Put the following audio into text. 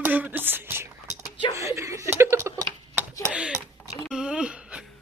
I'm having a seizure. Charlie.